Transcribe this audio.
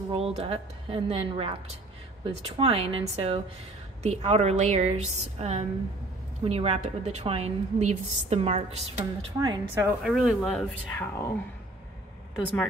Rolled up and then wrapped with twine. And so the outer layers, when you wrap it with the twine, leaves the marks from the twine. So I really loved how those marks.